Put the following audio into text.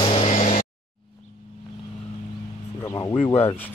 Got my weed whacker.